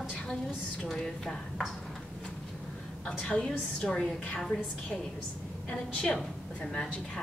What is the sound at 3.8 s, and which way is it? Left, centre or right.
A woman's voice, centre.